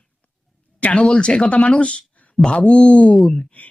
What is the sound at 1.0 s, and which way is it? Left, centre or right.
Speech, left.